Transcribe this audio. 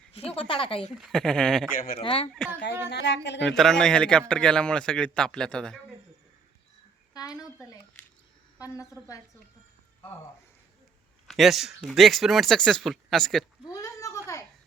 देऊ का तडाखा एक? हा? काय बी नाही अक्कल. मित्रांनो, हेलिकॉप्टर गेल्यामुळे सगळी तापल्यात आता. काय नव्हतं लय, 50 रुपयाचं होतं. Yes, the experiment successful. असं कर. बोलूच नको काय.